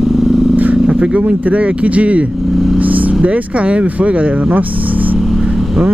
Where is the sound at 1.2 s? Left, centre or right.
Right.